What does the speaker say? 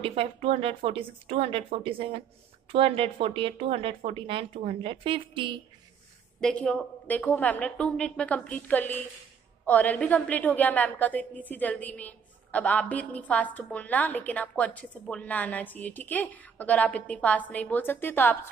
246, 247, 248, 249, 250। देखियो, देखो मैम ने 2 मिनट में कंप्लीट कर ली, ऑरल भी कंप्लीट हो गया मैम का तो इतनी सी जल्दी में। अब आप भी इतनी फास्ट बोलना, लेकिन आपको अच्छे से बोलना आना चाहिए, ठीक है। अगर आप इतनी फास्ट नहीं बोल सकते तो आप।